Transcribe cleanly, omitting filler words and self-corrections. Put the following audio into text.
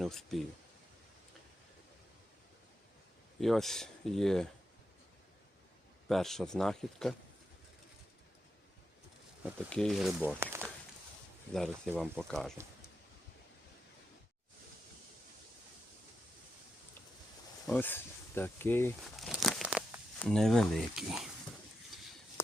Не вспію. І ось є перша знахідка. Отакий грибочок. Зараз я вам покажу. Ось такий невеликий.